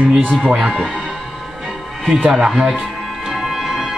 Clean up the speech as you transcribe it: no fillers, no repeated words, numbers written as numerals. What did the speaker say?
Venu ici pour rien, quoi. Putain, l'arnaque.